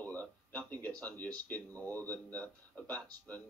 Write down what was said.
Nothing gets under your skin more than a batsman.